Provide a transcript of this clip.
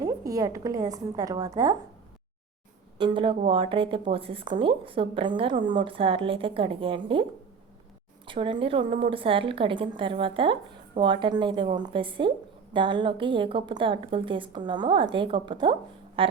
ఈ అటుకులు వేసిన తర్వాత ఇందులో వాటర్ అయితే పోసేసుకుని శుభ్రంగా 2-3 సార్లు అయితే కడిగేయండి. చూడండి, 2-3 సార్లు కడిగిన తర్వాత వాటర్ని అయితే వంపేసి దానిలోకి ఏ కప్పుతో అటుకులు తీసుకున్నామో అదే కప్పుతో అర